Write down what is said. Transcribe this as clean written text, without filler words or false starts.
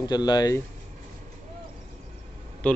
चल रहा है जी। तो।